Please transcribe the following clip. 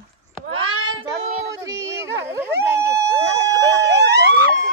1 2 3 go.